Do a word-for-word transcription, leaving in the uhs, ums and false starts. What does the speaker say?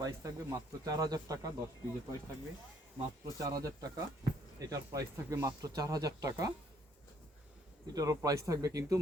Price থাকবে মাত্র চার হাজার টাকা। দশ পিসের প্রাইস থাকবে মাত্র চার হাজার টাকা। এটার প্রাইস থাকবে মাত্র চার হাজার টাকা। এটারও প্রাইস থাকবে কিন্তু।